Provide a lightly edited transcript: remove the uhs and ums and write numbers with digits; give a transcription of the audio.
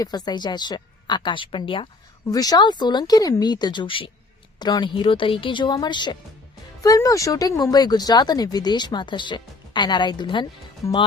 ફસાઈ જાય છે. આકાશ પંડ્યા, વિશાલ સોલંકી અને મીત જોશી ત્રણ હીરો તરીકે જોવા મળશે. ફિલ્મનું શૂટિંગ મુંબઈ, ગુજરાત અને વિદેશમાં થશે. એનઆરઆઈ દુલ્હન.